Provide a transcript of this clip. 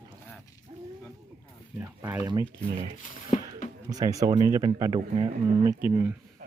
เนี่ยปลายังไม่กินเลย ใส่โซนนี้จะเป็นปลาดุกนะมันไม่กิน